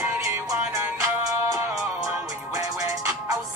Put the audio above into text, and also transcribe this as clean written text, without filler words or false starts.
Really wanna know where you at, where I was.